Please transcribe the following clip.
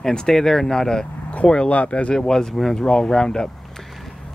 and stay there and not coil up as it was when it was all round up.